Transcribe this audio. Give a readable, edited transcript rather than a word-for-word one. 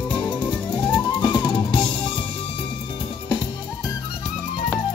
(no speech)